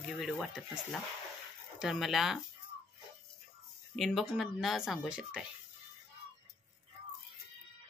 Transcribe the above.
Video वाटत नसला तर मला इनबॉक्समधनं सांगू शकताय.